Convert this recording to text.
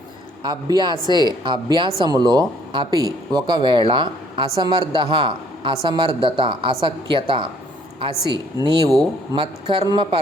అభ్యాసే అభ్యాసములో, అపి ఒకవేళ, అసమర్థః అసమర్థత అసఖ్యత, అసి నీవు, మత్కర్మ.